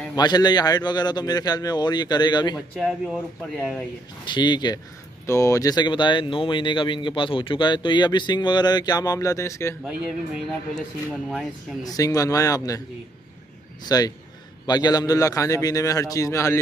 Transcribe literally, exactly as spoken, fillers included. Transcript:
माशाल्लाह ये हाइट वगैरह तो मेरे ख्याल में और ये करेगा अभी। बच्चा है अभी और ऊपर जाएगा ये। ठीक है, तो जैसा कि बताया नौ महीने का भी इनके पास हो चुका है। तो ये अभी सिंग वगैरह का क्या मामला थे इसके? भाई ये अभी महीना पहले सिंग बनवाए इसके हमने। सिंग बनवाए आपने? जी। सही। बाकी अल्हम्दुलिल्लाह खाने पीने में हर चीज़ में हर।